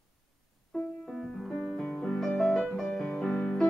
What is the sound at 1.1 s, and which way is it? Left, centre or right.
Music, centre.